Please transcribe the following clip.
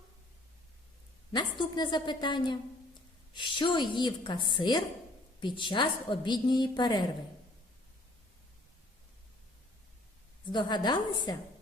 Наступне запитання. Що їв касир під час обідньої перерви? Здогадалися?